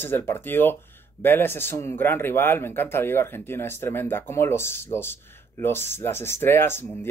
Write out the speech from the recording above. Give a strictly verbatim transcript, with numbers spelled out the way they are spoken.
Del partido. Vélez es un gran rival, me encanta la Liga Argentina, es tremenda. Como los, los, los, las estrellas mundiales.